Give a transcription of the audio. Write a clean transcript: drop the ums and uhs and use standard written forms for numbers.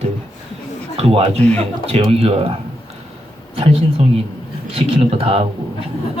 그 와중에 재영이가 살신성인 시키는 거 다 하고.